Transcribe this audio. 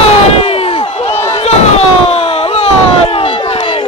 Vai! Vai!